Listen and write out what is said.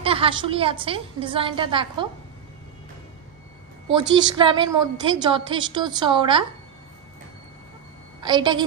একটা হাসুলি আছে, ডিজাইনটা দেখো, 25 গ্রামের মধ্যে যথেষ্ট চওড়া। এটা।